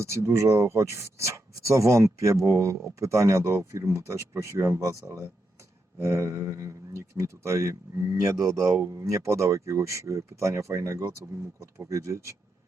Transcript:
Dużo, choć w co wątpię, bo o pytania do filmu też prosiłem Was, ale nikt mi tutaj nie dodał, nie podał jakiegoś pytania fajnego, co bym mógł odpowiedzieć.